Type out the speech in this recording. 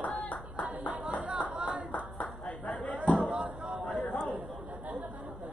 Hey, back at you. Right here at home.